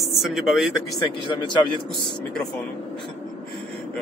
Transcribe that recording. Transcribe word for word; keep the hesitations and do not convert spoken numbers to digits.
Se mě baví takový scénky, že tam je třeba vidět kus mikrofonu.